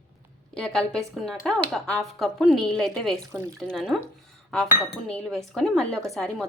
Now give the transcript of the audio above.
ఇలా కలిపేసుకున్నాక ఒక half cup నీళ్ళు అయితే వేసుకుంటున్నాను. హాఫ్ కప్పు నీళ్ళు వేసుకొని మళ్ళీ ఒకసారి మొత్తం.